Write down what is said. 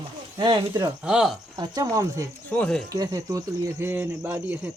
હે મિત્ર. હા. આ ચમ આમ છે? શું છે? કે છે તોતલીએ છે ને બાડીએ છે.